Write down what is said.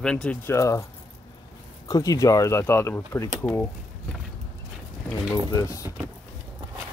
Vintage cookie jars, I thought they were pretty cool. Let me move this.